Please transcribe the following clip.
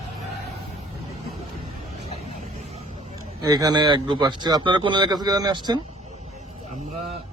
এখানে এক গ্রুপ আসছে। আপনারা কোন এলাকা থেকে জানি আসছেন? আমরা।